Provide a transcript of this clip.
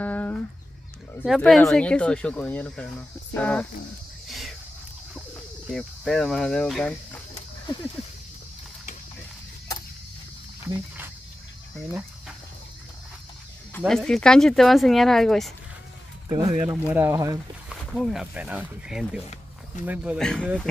Si Yo pensé que sí. Yo compañero, pero no. Ah. Qué pedo más debo can. Ve. Camina. Es que el canche te va a enseñar algo ese. Te va a enseñar la morada, vas a ver. Cómo me da pena, gente, no importa.